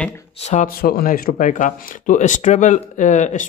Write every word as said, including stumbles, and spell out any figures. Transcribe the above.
सात सौ उन्नीस रुपये का। तो स्टेबल।